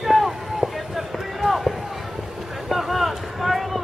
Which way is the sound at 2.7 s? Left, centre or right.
Centre.